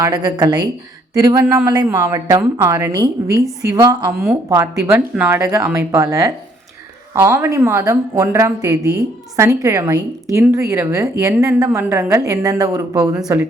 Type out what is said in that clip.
நாடகக்கலை, திருவண்ணாமலை மாவட்டம் Arani we. Siva Ammu Parthiban நாடக அமைப்பாளர். ஆவணி மாதம் 1ஆம் தேதி சனிக்கிழமை இன்று இரவு எந்தெந்த மன்றங்கள் எந்தெந்த ஊருக்கு போகுதுன்னு சொல்லிட்டு.